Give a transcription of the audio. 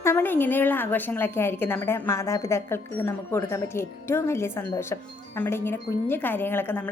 നമ്മുടെ ഇങ്ങനെയുള്ള ആഘോഷങ്ങളൊക്കെ ആയിരിക്കും നമ്മുടെ മാതാപിതാക്കൾക്ക് നമുക്ക് കൊടുക്കാൻ പറ്റിയ ഏറ്റവും വലിയ സന്തോഷം. നമ്മുടെ ഇങ്ങനെ കുഞ്ഞു കാര്യങ്ങളൊക്കെ നമ്മൾ.